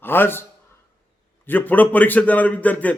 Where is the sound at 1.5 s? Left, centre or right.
Left.